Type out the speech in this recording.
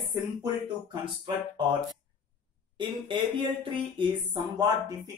Simple to construct, or in AVL tree is somewhat difficult.